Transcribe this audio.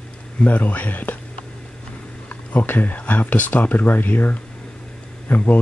Metalhead. Okay, I have to stop it right here, and we'll